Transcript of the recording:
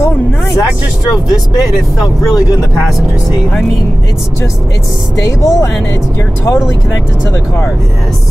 So nice. Zach just drove this bit and it felt really good in the passenger seat. I mean, it's stable and you're totally connected to the car. Yes.